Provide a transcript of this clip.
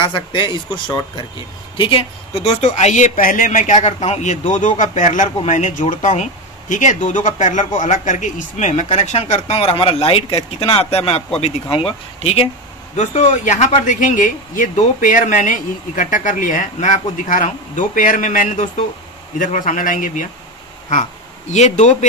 सकते हैं इसको शॉर्ट करके, ठीक है। तो दोस्तों आइए पहले मैं क्या करता हूँ, ये दो दो का पैरेलल को मैंने जोड़ता हूँ, ठीक है। दो दो का पैरेलल को अलग करके इसमें मैं कनेक्शन करता हूँ और हमारा लाइट का कितना आता है मैं आपको अभी दिखाऊंगा, ठीक है। दोस्तों यहाँ पर देखेंगे ये दो पेयर मैंने इकट्ठा कर लिया है, मैं आपको दिखा रहा हूँ। दो पेयर में मैंने दोस्तों इधर थोड़ा सामने लाएंगे भैया, हाँ ये दो।